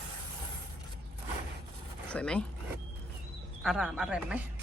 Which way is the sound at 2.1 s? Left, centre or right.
Centre.